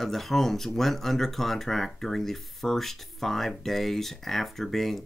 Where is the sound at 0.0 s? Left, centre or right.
Centre.